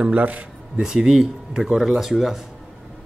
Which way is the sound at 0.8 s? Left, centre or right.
Centre.